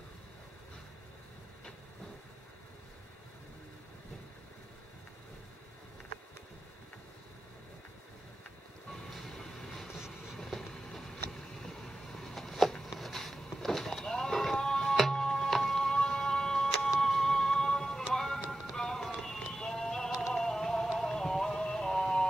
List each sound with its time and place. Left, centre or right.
9.1 s train: centre
9.9 s train: centre
10.7 s a sound: centre
17.0 s music: centre
20.3 s a sound: centre
21.0 s music: centre